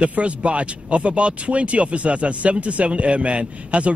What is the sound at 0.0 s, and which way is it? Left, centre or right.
Speech, right.